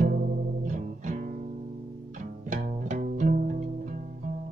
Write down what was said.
(no speech)